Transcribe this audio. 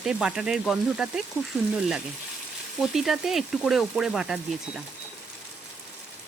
বাটারের গন্ধটাতে খুব সুন্দর লাগে। প্রতিটাতে একটু করে ওপরে বাটার দিয়েছিলাম।